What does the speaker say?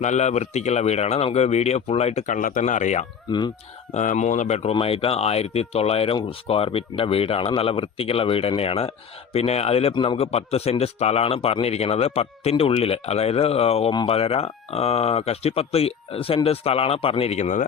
നല്ല വൃത്തിക്കുള്ള വീടാണ്. നമുക്ക് വീഡിയോ ഫുള്ളായിട്ട് കണ്ടാൽ തന്നെ അറിയാം. 3 ബെഡ്റൂമായിട്ട് 1900 സ്ക്വയർ ഫീറ്റിന്റെ വീടാണ്. നല്ല വൃത്തിക്കുള്ള വീട് തന്നെയാണ്. പിന്നെ അതിൽ നമുക്ക് 10 സെൻറ്റ് സ്ഥലമാണ് പറഞ്ഞിരിക്കുന്നത്. 10-ന്റെ ഉള്ളിൽ, അതായത് 9.5 കഷ്ടി 10 സെൻറ്റ് സ്ഥലമാണ് പറഞ്ഞിരിക്കുന്നത്.